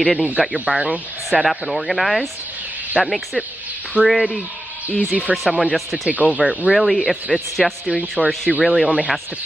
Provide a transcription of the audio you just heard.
And you've got your barn set up and organized, that makes it pretty easy for someone just to take over. Really, if it's just doing chores, she really only has to